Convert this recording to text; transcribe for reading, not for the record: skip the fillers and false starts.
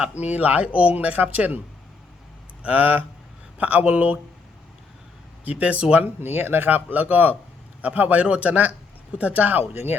ตริย์มีหลายองค์นะครับ เช่น พระอวโล กิเตศวรอย่างเงี้ยนะครับ แล้วก็พระไวโรจนะพุทธเจ้าอย่างเงี้ย